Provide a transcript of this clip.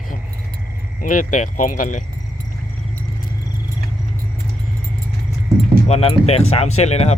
มันก็จะแตกพร้อมกันเลย วันนั้นแตก3เส้นเลยนะครับ